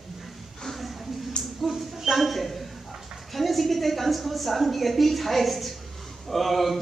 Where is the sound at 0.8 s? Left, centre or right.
Centre.